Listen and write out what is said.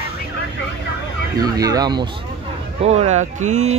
Y llegamos por aquí.